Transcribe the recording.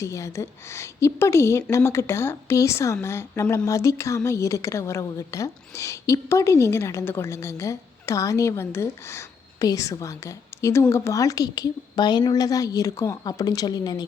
செய்யாது. இப்படி நம்மக்கிட்ட பேசாமல் நம்மளை மதிக்காமல் இருக்கிற உறவுகிட்ட இப்படி நீங்கள் நடந்து கொள்ளுங்கங்க, தானே வந்து பேசுவாங்க. இது உங்கள் வாழ்க்கைக்கு பயனுள்ளதாக இருக்கும் அப்படின்னு சொல்லி நினைக்கிறேன்.